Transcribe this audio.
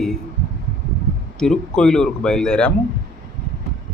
తిరుక్కోయిలూరుకు బయలుదేరాము.